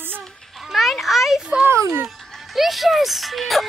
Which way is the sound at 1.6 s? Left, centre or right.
Right.